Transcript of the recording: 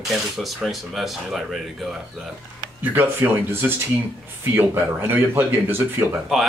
Campus for spring semester, you're like ready to go after that. Your gut feeling, does this team feel better? I know you haven't played the game. Does it feel better? Oh,